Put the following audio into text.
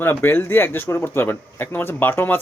আপনারা বেল্ট দিয়ে অ্যাডজাস্ট করে পড়তে পারবেন। এক নম্বর হচ্ছে বাটম আছে।